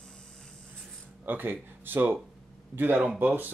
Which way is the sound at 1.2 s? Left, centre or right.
Right.